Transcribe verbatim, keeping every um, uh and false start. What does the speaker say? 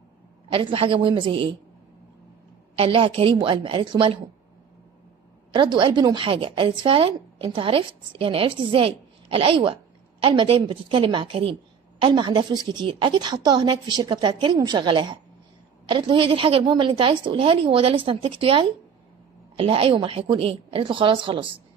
قالت له حاجة مهمة زي إيه؟ قال لها كريم وألمى. قالت له مالهم؟ رد وقال بينهم حاجة. قالت فعلا انت عرفت؟ يعني عرفت إزاي؟ قال أيوه، ألمى دايما بتتكلم مع كريم، ألمى عندها فلوس كتير، أكيد حطاها هناك في الشركة بتاعت كريم ومشغلاها. قالت له هي دي الحاجة المهمة اللي انت عايز تقولها لي؟ هو ده اللي استنتجته يعني؟ قال لها أيوه، امال هيكون إيه؟ قالت له خلاص خلاص.